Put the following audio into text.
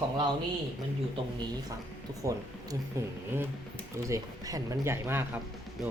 ของเรานี่มันอยู่ตรงนี้ครับ ทุกคนอื้อหือดูสิ แผ่นมันใหญ่มากครับดู